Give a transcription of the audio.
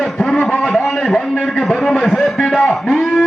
திருவாடானை மண்ணிற்கு பெருமை சேர்த்திடா.